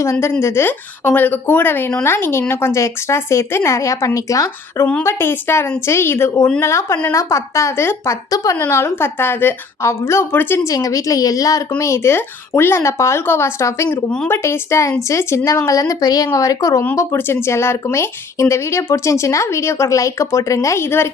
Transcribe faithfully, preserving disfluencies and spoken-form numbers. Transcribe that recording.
வந்திருந்தது. உங்களுக்கு கூட வேணும்னா நீங்கள் இன்னும் கொஞ்சம் எக்ஸ்ட்ரா சேர்த்து நிறையா பண்ணிக்கலாம். ரொம்ப டேஸ்ட்டாக இருந்துச்சு. இது ஒன்றெல்லாம் பண்ணுனா பத்தாது, பத்து பண்ணுனாலும் பத்தாது, அவ்வளோ பிடிச்சிருந்துச்சி எங்கள் வீட்டில் எல்லாருக்குமே. இது உள்ள அந்த பால்கோவா ஸ்டஃபிங் ரொம்ப டேஸ்ட்டாக இருந்துச்சு. சின்னவங்கலேருந்து பெரியவங்க வரைக்கும் ரொம்ப பிடிச்சிருந்துச்சி எல்லாருக்குமே. இந்த வீடியோ பிடிச்சிருந்துச்சின்னா வீடியோக்கு ஒரு லைக்கை போட்டுருங்க. இது வரைக்கும்.